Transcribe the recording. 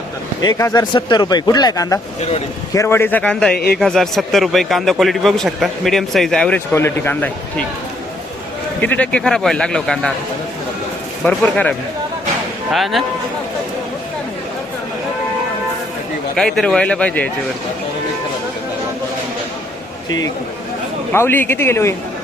1070 रुपये. कुठला आहे कांदा? खेरवाडीचा कांदा आहे. 1070 रुपये. कांदा क्वालिटी बघू शकता, medium size, average quality कांदा आहे. ठीक. किती टक्के खराब व्हायला लागला हो कांदा आता? भरपूर खराब आहे हा ना? काहीतरी व्हायला पाहिजे याच्यावर. ठीक. माऊली, किती गेले होय?